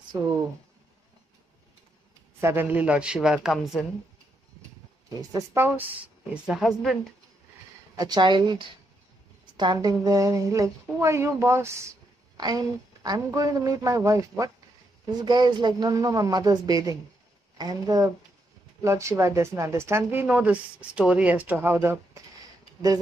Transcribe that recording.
So suddenly Lord Shiva comes in. He's the spouse, he's the husband. A child standing there, and he's like, who are you, boss? I'm going to meet my wife. What? This guy is like, no, no, no, my mother's bathing. And the Lord Shiva doesn't understand. We know this story as to how there's